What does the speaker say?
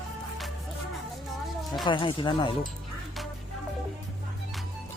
อาหารร้อนๆเลย ค่อยๆให้ทีละหน่อยลูก